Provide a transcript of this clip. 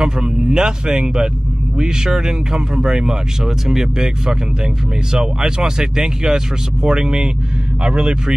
Come from nothing, but we sure didn't come from very much. So it's gonna be a big fucking thing for me. So I just want to say thank you guys for supporting me. I really appreciate.